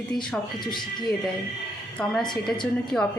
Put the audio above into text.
সব কিছু শিখিয়ে দেয়। তো আমরা সেটার জন্য কি।